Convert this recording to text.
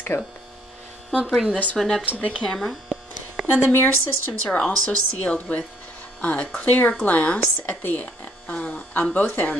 Scope. We'll bring this one up to the camera. Now the mirror systems are also sealed with clear glass at the on both ends.